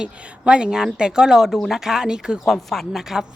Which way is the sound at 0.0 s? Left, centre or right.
Right.